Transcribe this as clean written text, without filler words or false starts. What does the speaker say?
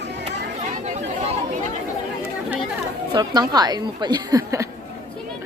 Sarap ng kain mo pa niya.